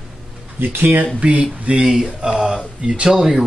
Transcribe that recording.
You can't beat the utility.